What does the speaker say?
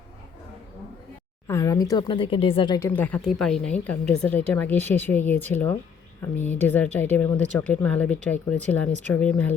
আর আমি তো আপনাদেরকে ডেজার্ট আইটেম দেখাতেই পারি নাই, কারণ ডেজার্ট আইটেম আগেই শেষ হয়ে গিয়েছিল। আমি ডেজার্ট আইটেমের মধ্যে chocolate mahalabia try করেছিলাম, স্ট্রবেরি।